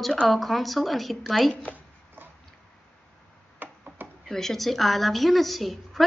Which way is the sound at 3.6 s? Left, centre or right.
Right.